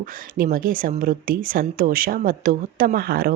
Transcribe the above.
ನಿಮಗೆ ಸಮೃದ್ಧಿ, ಸಂತೋಷ ಮತ್ತು ಉತ್ತಮ ಆರೋಗ್ಯ.